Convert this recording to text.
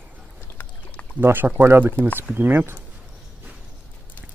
Dá uma chacoalhada aqui nesse pigmento.